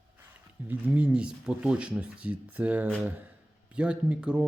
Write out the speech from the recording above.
Відмінність по точності — це 5 мікрон.